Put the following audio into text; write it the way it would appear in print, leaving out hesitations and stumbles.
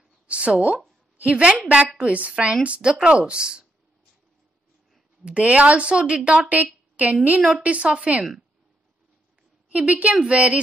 So he went back to his friends, the crows. They also did not take any notice of him. He became very